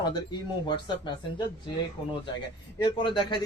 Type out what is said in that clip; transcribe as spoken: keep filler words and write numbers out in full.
আমাদের imo, WhatsApp, Messenger যে কোনো জায়গায়। এরপরে দেখাই।